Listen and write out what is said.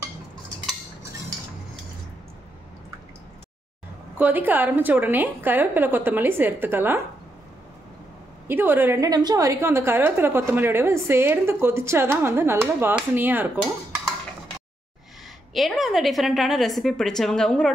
கொதிக்க ஆரம்பித்த உடனே கருவேப்பிலை கொத்தமல்லி சேர்த்துக்கலாம். இது ஒரு 2 நிமிஷம் வரைக்கும் அந்த கருவேப்பிலை கொத்தமல்லியோட சேர்ந்து கொதிச்சாதான் வந்து நல்ல வாசனையாக இருக்கும். என்னோட அந்த டிஃப்ரெண்ட்டான ரெசிபி பிடிச்சவங்க உங்களோட